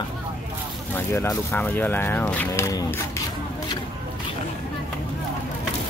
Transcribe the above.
มาเยอะแล้วลูกค้ามาเยอะแล้วนี่